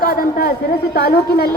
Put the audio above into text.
ಆದಂತಹ ಸಿರಸಿ ತಾಲೂಕಿನಲ್ಲಿ.